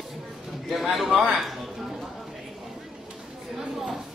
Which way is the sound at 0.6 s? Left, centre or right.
Centre.